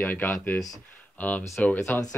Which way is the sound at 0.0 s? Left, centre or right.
Left.